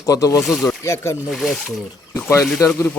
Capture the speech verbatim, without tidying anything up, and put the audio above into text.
কত বছর জড়িত? একান্ন বছর। কয় লিটার করে?